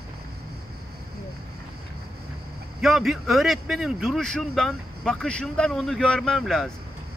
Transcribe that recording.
Ya bir öğretmenin duruşundan, bakışından onu görmem lazım.